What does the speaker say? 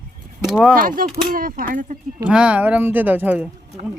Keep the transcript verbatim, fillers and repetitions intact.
Wow. একদম কোনো জায়গায় পায় না তো কি করবো? হ্যাঁ, ওরম দিয়ে দাও, ছাউ।